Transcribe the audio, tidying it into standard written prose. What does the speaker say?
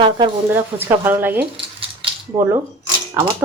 কার কার বন্ধুরা ফুচকা ভালো লাগে বলো? আমার তো।